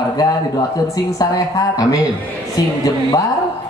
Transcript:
Keluarga didoakeun sing sarehat. Amin. Sing jembar.